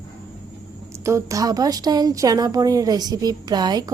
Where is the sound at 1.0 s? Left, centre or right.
Centre.